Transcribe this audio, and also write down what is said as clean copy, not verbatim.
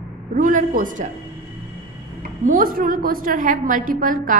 Roller coaster. Most roller coaster have multiple